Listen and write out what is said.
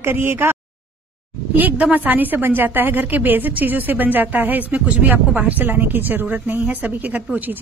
करिएगा। ये एकदम आसानी से बन जाता है, घर के बेसिक चीजों से बन जाता है। इसमें कुछ भी आपको बाहर से लाने की जरूरत नहीं है, सभी के घर पे वो चीजें।